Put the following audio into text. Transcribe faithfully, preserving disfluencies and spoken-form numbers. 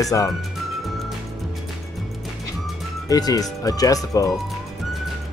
It is adjustable.